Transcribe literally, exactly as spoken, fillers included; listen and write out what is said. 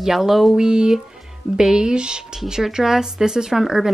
yellowy beige t-shirt dress. This is from Urban